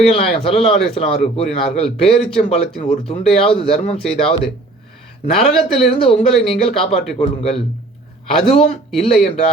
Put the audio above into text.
நாயகம் ஸல்லல்லாஹு அலைஹி வஸல்லம் அவர்கள் கூறினார்கள், பேரிச்சம்பழத்தின் ஒரு துண்டையாவது தர்மம் செய்தாவது நரகத்திலிருந்து உங்களை நீங்கள் காப்பாற்றிக் கொள்ளுங்கள். அதுவும் இல்லை என்றால்.